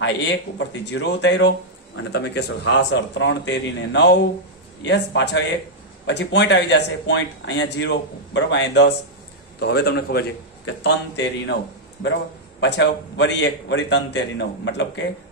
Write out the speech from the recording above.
આ એક ઉપરથી 0 ઉતાર્યો અને તમે કહેશો હા સર, 3 તેરી ને 9. યસ, પાછળ એક, પછી પોઈન્ટ આવી જશે, પોઈન્ટ અહીંયા 0, બરાબર, અહીંયા 10. તો હવે તમને ખબર છે કે 3 તેરી 9, બરાબર? પાછા વળી એક, વળી 3 તેરી 9, મતલબ કે.